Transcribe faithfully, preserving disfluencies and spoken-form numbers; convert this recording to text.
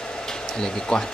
Đây là cái quạt.